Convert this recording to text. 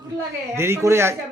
দেরি করে।